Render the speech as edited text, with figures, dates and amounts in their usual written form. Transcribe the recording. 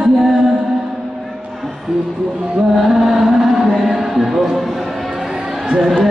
Aku pun bahagia. Jaga.